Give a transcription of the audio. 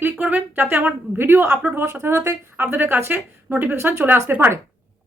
Click করবেন, যাতে আমার ভিডিও আপলোড হওয়ার সাথে সাথে আপনাদের কাছে নোটিফিকেশান চলে আসতে পারে।